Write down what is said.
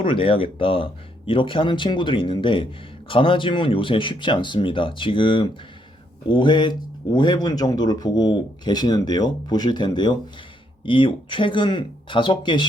내야겠다 이렇게 하는 친구들이 있는데 가나지문 요새 쉽지 않습니다. 지금 5회분 정도를 보고 계시는데요. 보실 텐데요. 이 최근 5개